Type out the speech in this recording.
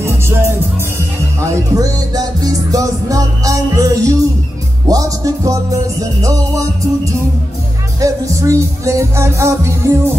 Children, I pray that this does not anger you. Watch the colors and know what to do. Every street, lane and avenue.